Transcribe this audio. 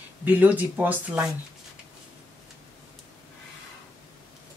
below the bust line.